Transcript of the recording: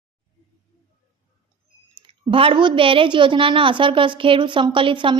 Bhadbhut barrage યોજનાના અસરગ્રસ્ત ખેડૂત સંકલિત સમિતિ.